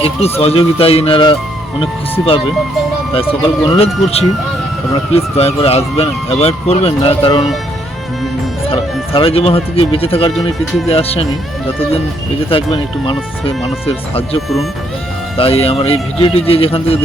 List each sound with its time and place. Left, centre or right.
0.3 s speech: left
3.2 s speech: left
8.7 s speech: left
12.5 s speech: left
15.4 s speech: left